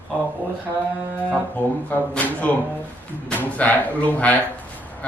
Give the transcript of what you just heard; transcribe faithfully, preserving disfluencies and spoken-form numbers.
ขอบคุณครับ ครับผมครับคุณผู้ชม ลุงสายลุงหาย